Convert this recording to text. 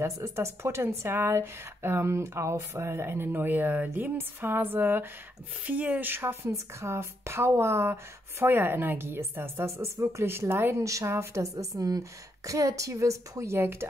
Das ist das Potenzial auf eine neue Lebensphase, viel Schaffenskraft, Power, Feuerenergie ist das. Das ist wirklich Leidenschaft, das ist ein kreatives Projekt.